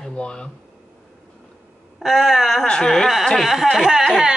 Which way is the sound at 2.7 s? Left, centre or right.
Centre.